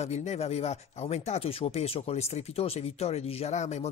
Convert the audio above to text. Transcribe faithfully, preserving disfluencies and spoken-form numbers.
Villeneuve aveva aumentato il suo peso con le strepitose vittorie di Jarama e